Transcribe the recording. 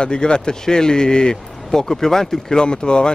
Di grattacieli poco più avanti, un chilometro avanti.